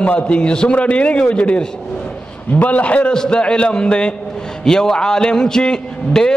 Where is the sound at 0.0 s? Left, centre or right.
Left.